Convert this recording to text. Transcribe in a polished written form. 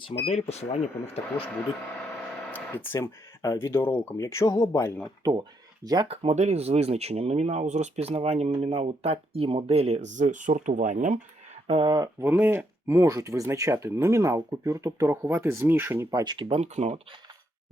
Ці моделі, посилання по них також будуть під цим відеороликом. Якщо глобально, то як моделі з визначенням номіналу, з розпізнаванням номіналу, так і моделі з сортуванням, вони можуть визначати номінал купюр, тобто рахувати змішані пачки банкнот.